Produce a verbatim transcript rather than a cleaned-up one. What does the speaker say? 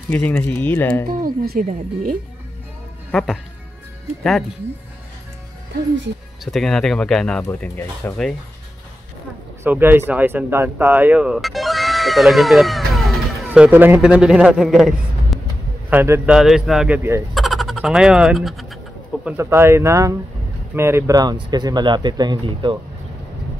Gising na si Eli. Tawag mo si Daddy? Papa. Daddy. Tawag mo si So tingnan natin kung magkano abutin, guys, okay? So guys, nakaisandaan tayo. Ito lang yung pinab- So ito lang yung pinabili natin, guys. one hundred dollars na agad, guys. So ngayon, pupunta tayo ng Mary Brown's kasi malapit lang yun dito.